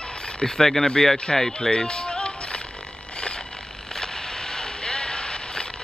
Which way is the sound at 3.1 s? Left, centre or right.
Left.